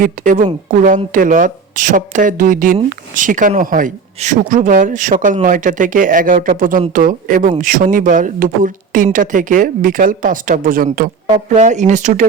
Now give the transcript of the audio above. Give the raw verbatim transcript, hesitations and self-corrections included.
এবং কুরআন তেলাওয়াত সপ্তাহে দুই দিন শেখানো হয়, শুক্রবার সকাল নয়টা থেকে এগারোটা পর্যন্ত এবং শনিবার দুপুর তিনটা থেকে বিকাল পাঁচটা পর্যন্ত। অপরা ইনস্টিটিউটের।